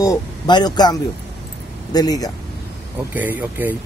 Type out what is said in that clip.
Varios cambios de liga. Ok.